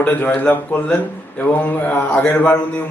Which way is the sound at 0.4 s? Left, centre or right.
Left.